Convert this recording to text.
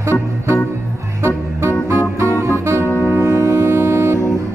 (no speech)